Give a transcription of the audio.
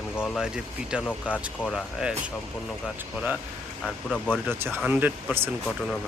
গলায় যে পিটানো কাজ করা, হ্যাঁ, সম্পূর্ণ কাজ করা। আর পুরো বডিটা হচ্ছে 100% কটন হবে।